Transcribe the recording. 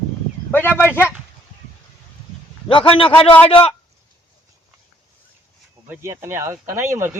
બરાબર છે. નોખા નોખા દો આડો. ભૂપતજી, તમે હવે કનાઈ મજૂરી.